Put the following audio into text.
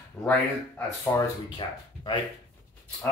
right as far as we can, right?